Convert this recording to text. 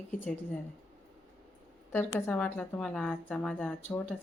खिचडी झाली. तर कसा वाटला तुम्हाला आजचा माझा छोटासा?